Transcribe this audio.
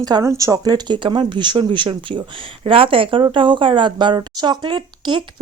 কারণ chocolate cake আমার ভীষণ ভীষণ প্রিয়। রাত 11টা হোক আর রাত 12টা, চকলেট কেক।